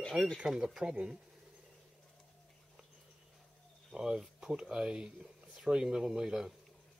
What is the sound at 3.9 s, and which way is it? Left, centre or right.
Speech, centre.